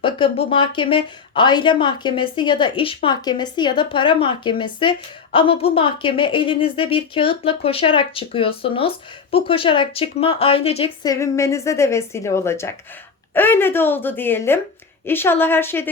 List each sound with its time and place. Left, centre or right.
0.0 s a woman's voice: centre